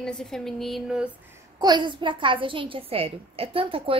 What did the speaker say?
E femininos, coisas pra casa. Gente, é sério, é tanta coisa.